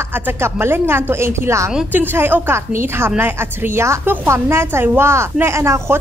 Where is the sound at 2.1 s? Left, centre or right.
Right.